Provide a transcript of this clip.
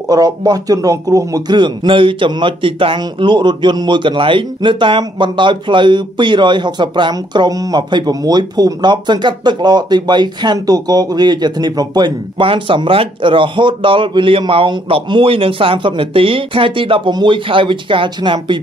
របស់ជនរងគ្រោះមួយគ្រឿងនៅចំណុចទីតាំងលក់រថយន្តមួយកន្លែងនៅតាមបណ្ដោយផ្លូវ265ក្រុម26ភូមិ10សង្កាត់ទឹកល្អទី3ខណ្ឌទួលគោករាជធានីភ្នំពេញបានសម្រេចរហូតដល់វេលាម៉ោង11:30នាទីថ្ងៃទី16ខែវិច្ឆិកាឆ្នាំ។